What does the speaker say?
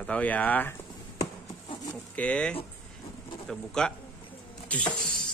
Tahu ya. Oke, kita buka.